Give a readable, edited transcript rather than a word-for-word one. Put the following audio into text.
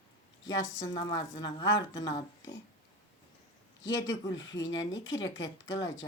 Yatsı namazının ardına dedi. 7 gülfüyle 2 rekat kılacak.